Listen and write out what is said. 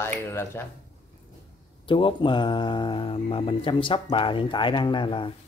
Là sao? Chú Út mà mình chăm sóc bà hiện tại đang là.